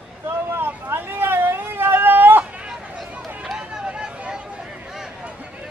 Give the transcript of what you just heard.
Toma, ¡alía de hígado!